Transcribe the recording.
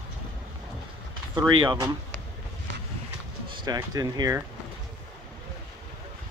Three of them stacked in here.